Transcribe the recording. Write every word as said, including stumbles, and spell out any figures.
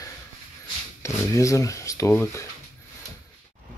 Телевізор, столик.